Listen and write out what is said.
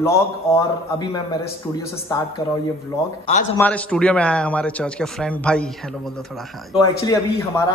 Vlog और अभी मैं मेरे स्टूडियो से स्टार्ट कर रहा हूँ ये व्लॉग। आज हमारे स्टूडियो में आया हमारे चर्च के फ्रेंड भाई, हेलो बोल दो थोड़ा। हाँ। तो एक्चुअली अभी हमारा